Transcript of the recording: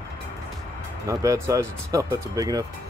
Not bad size itself. That's a big enough.